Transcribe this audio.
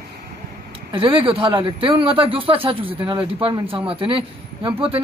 རེ་བ་ཡོད་ཧ་ལ་ལེ། ཏེ་འུན་ང་ཏང་མགྱོགས་པ་ཆ་བཅུག་ཟེར་ཏེ་ན་ལ་ཌི་པཱརޓ་མེནཊ་ཚང་མ་ཏེ་ནེ་ཉམ་པོ་ཏེ་ནེ།